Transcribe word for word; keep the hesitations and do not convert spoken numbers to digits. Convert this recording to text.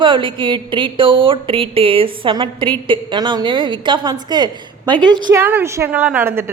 தீபாவளிக்கு ட்ரீட்டோ ட்ரீட்டு, செம ட்ரீட்டு. ஆனால் உண்மையாகவே விக்கா ஃபேன்ஸ்க்கு மகிழ்ச்சியான விஷயங்கள்லாம் நடந்துட்டு.